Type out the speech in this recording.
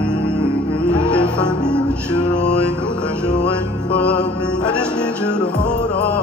If I need you to wake up, 'cause you ain't for me. I just need you to hold on.